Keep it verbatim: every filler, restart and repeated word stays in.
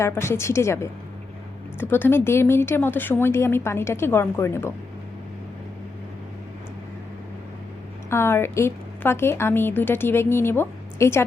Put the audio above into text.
চারপাশে ছিটে যাবে। তো প্রথমে দেড় মিনিটের মতো সময় দিয়ে আমি পানিটাকে গরম করে নেব। আর এই ফাঁকে আমি দুইটা টি ব্যাগ নিয়ে নেব। এই চা।